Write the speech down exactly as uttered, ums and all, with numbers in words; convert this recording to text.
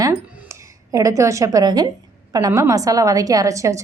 எடுத்து வச்ச பிறகு இப்போ நம்ம மசாலா வதக்கி அரைச்சி வச்சு.